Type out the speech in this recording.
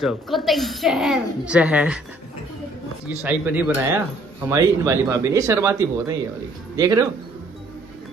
कतई जहर जहर। ये शाही पनीर बनाया हमारी इन वाली भाभी ने, शर्माती बहुत है ये वाली, देख रहे हो।